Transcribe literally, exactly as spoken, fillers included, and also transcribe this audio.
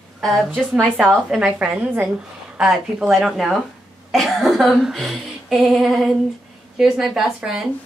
Of just myself and my friends and uh, people I don't know. Um, and here's my best friend.